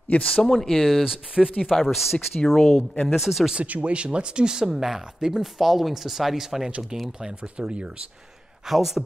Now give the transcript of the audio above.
If someone is 55 or 60 year old and this is their situation, let's do some math. They've been following society's financial game plan for 30 years. How's the